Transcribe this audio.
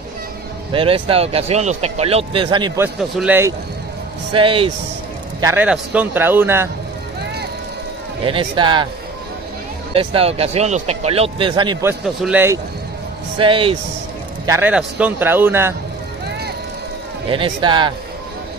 Pero esta ocasión los Tecolotes han impuesto su ley. 6 carreras contra 1. En esta ocasión los Tecolotes han impuesto su ley. 6 carreras contra 1. En esta.